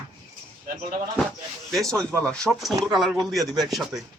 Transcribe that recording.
বেশ বালা, সব সুন্দর কালার গোল দিয়ে দিবে একসাথে।